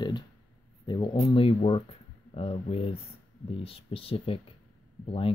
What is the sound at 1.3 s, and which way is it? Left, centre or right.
Speech, centre.